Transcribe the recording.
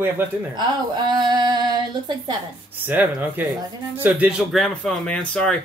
We have left in there? Oh, it looks like 7. 7, okay. So digital gramophone, man. Sorry.